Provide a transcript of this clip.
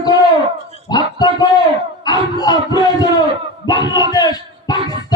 করো, হত্যা করো, আমরা প্রয়োজন বাংলাদেশ পাকিস্তান।